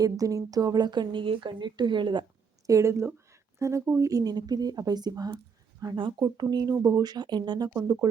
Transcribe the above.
ಎದ್ದು ನಿಂತು ಅವಳ ಕಣ್ಣಿಗೆ ಕಣ್ಣಿಟ್ಟು ಹೇಳಿದ್ಲು, ನನಗೂ ಈ ನೆನಪಿದೆ ಅಭಯಸಿಂಹ. ಹಣ ಕೊಟ್ಟು ನೀನು ಬಹುಶಃ ಹೆಣ್ಣನ್ನ.